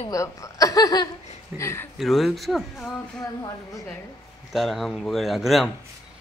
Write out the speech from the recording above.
બાપા. રોયું છો? તારા હામ બગાડે અગ્રામ.